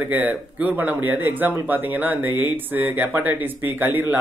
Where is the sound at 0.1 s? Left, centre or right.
Right.